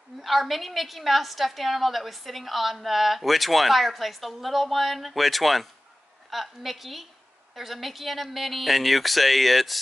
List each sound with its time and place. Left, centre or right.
0.2 s a woman's voice: centre